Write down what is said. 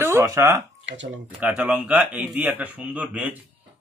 শসা, কাঁচা লঙ্কা, এই দিয়ে একটা সুন্দর ভেজ।